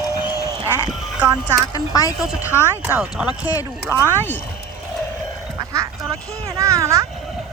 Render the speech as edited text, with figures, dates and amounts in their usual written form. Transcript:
และก่อนจากกันไปตัวสุดท้ายเจ้าจระเข้ดุร้าย ปะทะจระเข้น่ารัก